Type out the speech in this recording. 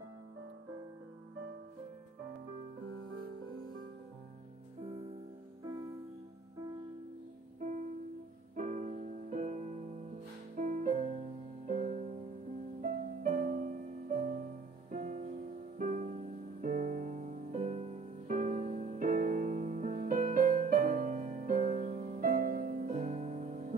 (no speech)